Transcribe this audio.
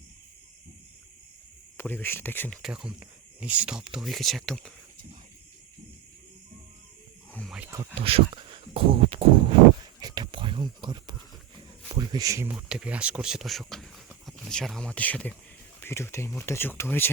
পরিবেশটা দেখছেন কিরকম নিস্তব্ধ হয়ে গেছে একদম। ও মাই গড দর্শক, খুব খুব একটা ভয়ঙ্কর পরিবেশ এই মুহূর্তে বিরাজ করছে। দর্শক, আপনারা যারা আমাদের সাথে ভিডিওতে এই মুহূর্তে যুক্ত হয়েছে।